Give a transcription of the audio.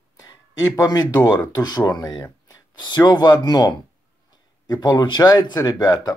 И помидоры тушеные. Все в одном. И получается, ребята,